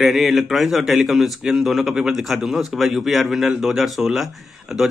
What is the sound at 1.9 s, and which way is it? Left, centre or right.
Speech, centre.